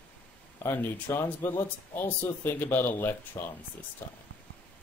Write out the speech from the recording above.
our neutrons, but let's also think about electrons this time.